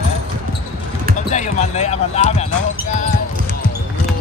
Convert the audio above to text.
咁真係要問你，問啱人啦，仆街。